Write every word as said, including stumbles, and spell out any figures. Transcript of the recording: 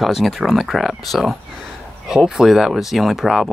Causing it to run like crap. So hopefully that was the only problem.